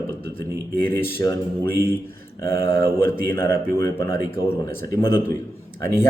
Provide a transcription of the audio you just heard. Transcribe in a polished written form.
पद्धतीने एरेशन, मुळी वरती येणारा पिवळेपणा रिकवर होण्यासाठी मदत होईल. आणि ह्या